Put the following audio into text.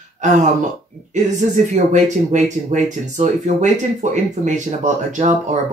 It's as if you're waiting, waiting, waiting. So if you're waiting for information about a job or about